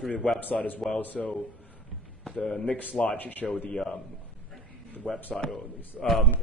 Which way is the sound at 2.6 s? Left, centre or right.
Left.